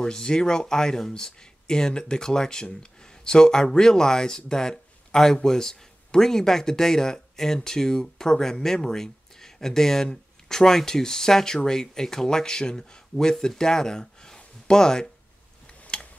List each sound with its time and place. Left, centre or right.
0.0 s speech: centre